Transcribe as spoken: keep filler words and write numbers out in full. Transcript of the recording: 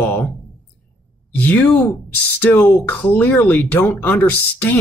All, you still clearly don't understand.